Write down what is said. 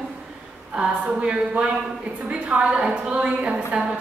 So we are going, it's a bit hard, I totally understand what